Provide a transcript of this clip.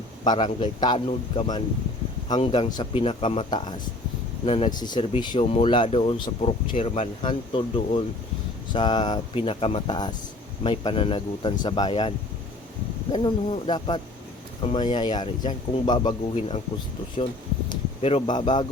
Barangay tanod ka man, hanggang sa pinakamataas na nagsiserbisyo mula doon sa purok chairman hantod doon sa pinakamataas, may pananagutan sa bayan. Ganun ho dapat ang mangyayari dyan kung babaguhin ang konstitusyon. Pero babago.